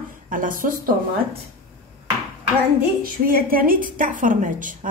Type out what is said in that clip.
à la sauce tomate، وعندي شوية تاني تاع فرماج.